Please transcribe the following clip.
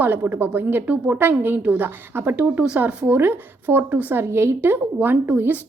போட்டு பார்ப்போம். இங்கே 2 போட்டால் இங்கேயும் 2 தான். அப்போ 2 2s are 4, 4 2s are 8, 1 2 is.